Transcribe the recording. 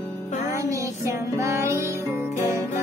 I need somebody who can.